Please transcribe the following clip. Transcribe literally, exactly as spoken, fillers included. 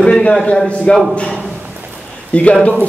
Be gana ke hadisi gawut igan to.